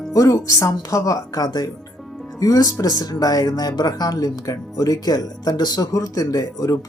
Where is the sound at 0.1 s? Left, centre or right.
Left.